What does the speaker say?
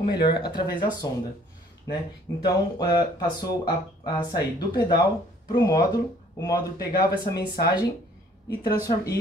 Melhor através da sonda, né? Então passou a sair do pedal para o módulo, o módulo pegava essa mensagem e